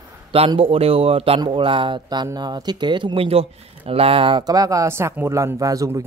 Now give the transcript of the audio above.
Toàn bộ là toàn thiết kế thông minh thôi, là các bác sạc một lần và dùng được.